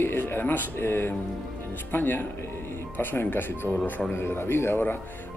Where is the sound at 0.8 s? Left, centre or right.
Left.